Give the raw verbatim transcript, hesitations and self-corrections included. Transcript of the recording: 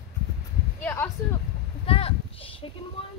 Yeah, also, that chicken one.